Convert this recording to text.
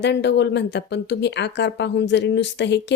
दंडगोल म्हणतात, पण तुम्ही आकार पाहून जरी नुसतं हे